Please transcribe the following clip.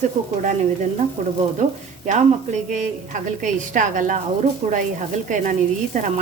ಕೂಡ ನೀವು ಇದನ್ನು ಕೊಡ್ಬೋದು. ಯಾವ ಮಕ್ಕಳಿಗೆ ಹಾಗಲಕಾಯಿ ಇಷ್ಟ ಆಗಲ್ಲ, ಅವರು ಕೂಡ ಈ ಹಾಗಲಕಾಯಿನ ನೀವು ಈ ಥರ.